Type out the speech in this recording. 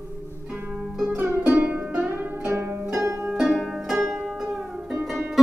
(no speech)